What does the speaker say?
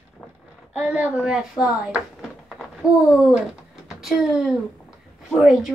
Another F5. 1, 2, 3.